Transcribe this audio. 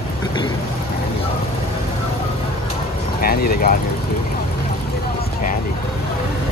Candy. Candy they got here too. It's candy.